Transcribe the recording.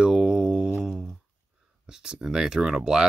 And they threw in a blast.